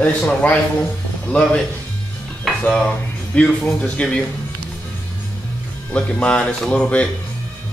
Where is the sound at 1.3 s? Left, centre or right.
Centre.